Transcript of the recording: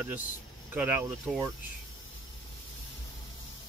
I just cut out with a torch.